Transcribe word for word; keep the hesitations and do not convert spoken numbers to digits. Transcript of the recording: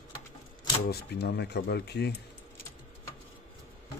Rozpinamy kabelki.